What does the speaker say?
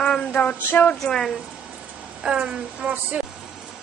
Their children more soup.